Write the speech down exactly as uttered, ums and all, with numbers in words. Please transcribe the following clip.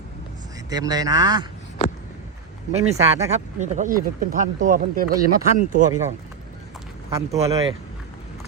ใส่เต็มเลยนะ ไม่มีศาสตร์นะครับ มีแต่เก้าอี้เป็นพันตัวเพิ่นเตรียมเก้าอี้มาพันตัวพี่น้อง พันตัวเลย